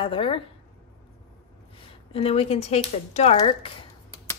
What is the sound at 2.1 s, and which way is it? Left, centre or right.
Speech, left.